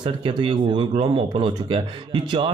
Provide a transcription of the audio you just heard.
Set किया तो ये Google Chrome open हो चुका है। ये चार।